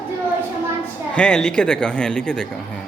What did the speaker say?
2 সমান 7। হ্যাঁ, লিখে দেখাও, হ্যাঁ, লিখে দেখাও, হ্যাঁ।